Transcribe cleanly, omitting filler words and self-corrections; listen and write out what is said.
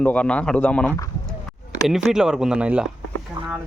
ఒక అన్న, అడుగుదాం మనం. ఎన్ని ఫీట్ల వరకు ఉందన్న ఇలా?